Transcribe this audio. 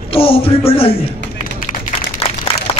तो आपरी बड़ाई है।